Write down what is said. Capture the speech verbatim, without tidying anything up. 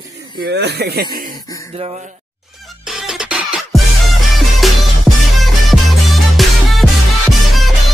Drama.